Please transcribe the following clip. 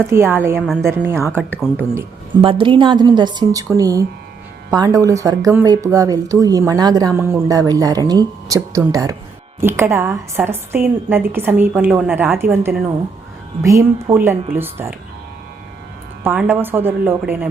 ఆలయం అందరినీ ఆకట్టుకుంటుంది. బద్రీనాథుని దర్శించుకుని పాండవులు స్వర్గం వైపుగా వెళ్తూ ఈ మనా గ్రామం గుండా వెళ్లారని చెప్తుంటారు. ఇక్కడ సరస్వతీ నదికి సమీపంలో ఉన్న రాతి వంతెనను భీంపూల్ అని పిలుస్తారు. పాండవ సోదరుల్లో ఒకడైన